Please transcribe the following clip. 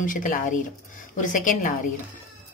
நிமிஷத்தில் ஆறிடும், ஒரு செகண்டில் ஆறிடும்.